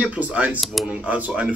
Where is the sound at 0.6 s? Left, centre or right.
Centre.